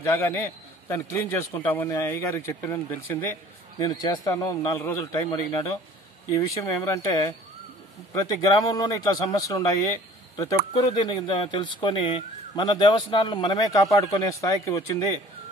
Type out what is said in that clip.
జాగాని దాన్ని క్లీన్ చేసుకుంటామని అయ్యగారికి చెప్పినని తెలిసింది. నేను చేస్తాను, 4 రోజులు టైం అడిగినాడు. ఈ విషయం ఏమంటే ప్రతి గ్రామంలోనే ఇట్లా సమస్యలు ఉన్నాయి. ప్రతి ఒక్కరూ దీన్ని తెలుసుకొని మన దేవస్థానాలను మనమే కాపాడుకునే స్థాయికి వచ్చింది.